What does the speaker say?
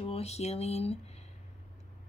Healing.